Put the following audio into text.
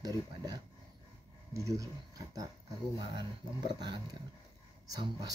Daripada, jujur kata, aku malahan mempertahankan sampah.